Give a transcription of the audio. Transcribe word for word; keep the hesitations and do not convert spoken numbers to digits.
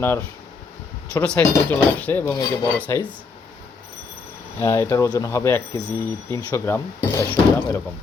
আপনার ছোট সাইজটা চলে আসছে এবং এই যে বড় সাইজ, এটার ওজন হবে এক কেজি তিনশো গ্রাম, চারশো গ্রাম এরকম।